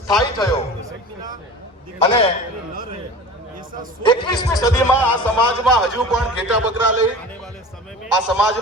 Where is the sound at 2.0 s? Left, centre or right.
Centre.